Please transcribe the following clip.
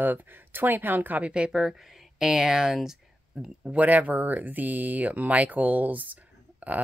20-pound copy paper and whatever the Michaels